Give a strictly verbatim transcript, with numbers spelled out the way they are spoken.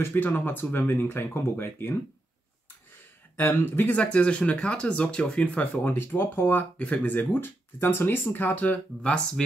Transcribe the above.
Später nochmal zu, wenn wir in den kleinen Combo-Guide gehen. Ähm, wie gesagt, sehr, sehr schöne Karte, sorgt hier auf jeden Fall für ordentlich Draw Power, gefällt mir sehr gut. Dann zur nächsten Karte, was wäre